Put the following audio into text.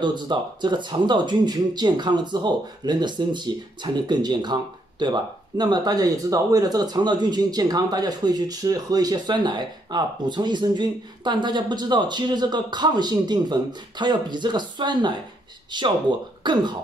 都知道，这个肠道菌群健康了之后，人的身体才能更健康，对吧？那么大家也知道，为了这个肠道菌群健康，大家会去吃喝一些酸奶啊，补充益生菌。但大家不知道，其实这个抗性淀粉它要比这个酸奶效果更好。